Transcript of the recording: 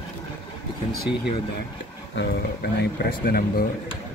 You can see here that when I press the number